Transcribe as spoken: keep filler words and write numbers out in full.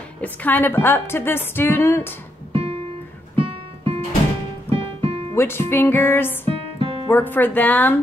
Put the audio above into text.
It's kind of up to the student which fingers work for them.